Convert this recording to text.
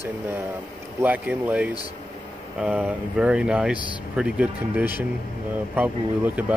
And black inlays, very nice, pretty good condition. Probably look about.